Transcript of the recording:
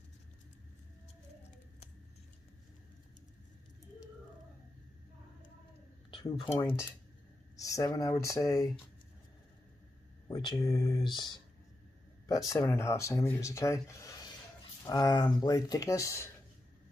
2.7, I would say, which is about 7.5 centimeters, okay? Blade thickness.